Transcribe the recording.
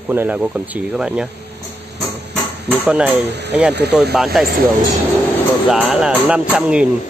Con này là gỗ cẩm chỉ các bạn nhé. Những con này anh em chúng tôi bán tại xưởng có giá là 500.000.